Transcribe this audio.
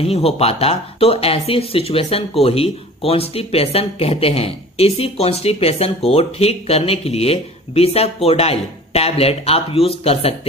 नहीं हो पाता, तो ऐसी सिचुएशन को ही कॉन्स्टिपेशन कहते हैं। इसी कॉन्स्टिपेशन को ठीक करने के लिए बिसाकोडाइल टैबलेट आप यूज कर सकते।